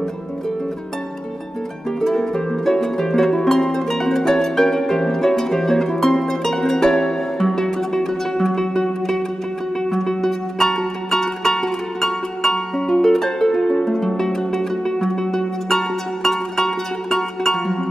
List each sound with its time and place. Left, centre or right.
2.0 s harp: centre
9.8 s music: centre